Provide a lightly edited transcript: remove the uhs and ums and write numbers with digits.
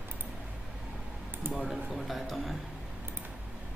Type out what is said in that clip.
Border को हटा देता हूँ मैं।